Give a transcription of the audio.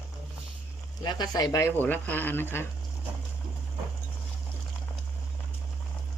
แล้วก็ใส่ใบโหระพานะคะ